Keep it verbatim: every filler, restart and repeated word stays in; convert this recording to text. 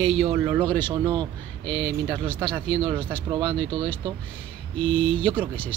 Aquello, lo logres o no, eh, mientras lo estás haciendo, lo estás probando y todo esto. Y yo creo que es esto.